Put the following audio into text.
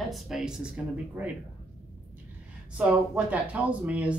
Headspace is going to be greater. So what that tells me is